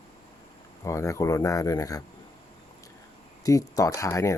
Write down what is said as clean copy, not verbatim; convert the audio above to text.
อ๋อได้โคโรนาด้วยนะครับ ที่ต่อท้ายเนี่ย